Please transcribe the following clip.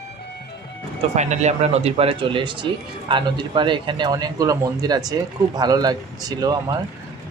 তো ফাইনালি আমরা নদীর পাড়ে চলে এসেছি। আর নদীর পাড়ে এখানে অনেকগুলো মন্দির আছে, খুব ভালো লাগছিল আমার।